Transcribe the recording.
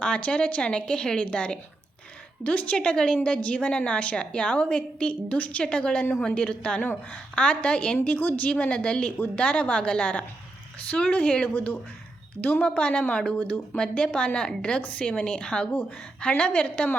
ಆಚಾರ್ಯ ಚಾಣಕ್ಯ ಹೇಳಿದ್ದಾರೆ. ದುಶ್ಚಟಗಳಿಂದ ಜೀವನ ನಾಶ. ಯಾವ ವ್ಯಕ್ತಿ ದುಶ್ಚಟಗಳನ್ನು ಹೊಂದಿರುತ್ತಾನೋ ಆತ ಎಂದಿಗೂ ಜೀವನದಲ್ಲಿ ಉದ್ಧಾರವಾಗಲಾರ. ಸುಳ್ಳು ಹೇಳುವುದು, ಧೂಮಪಾನ ಮಾಡುವುದು, ಮದ್ಯಪಾನ, ಡ್ರಗ್ಸ್ ಸೇವನೆ ಹಾಗೂ ಹಣ ವ್ಯರ್ಥ.